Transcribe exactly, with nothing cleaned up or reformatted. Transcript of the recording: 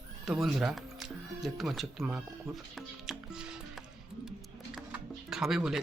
তো বন্ধুরা, দেখতে পাচ্ছ একটি মা কুকুর খাবে বলে।